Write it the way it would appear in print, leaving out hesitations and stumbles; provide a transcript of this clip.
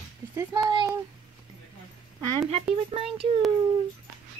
This is mine. I'm happy with mine too.